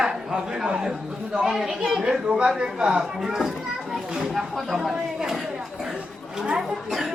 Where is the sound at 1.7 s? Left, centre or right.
Centre.